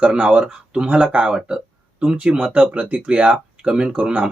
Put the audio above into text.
तुम्हाला काय वाटतं? तुमची मतं, प्रतिक्रिया कमेंट करून.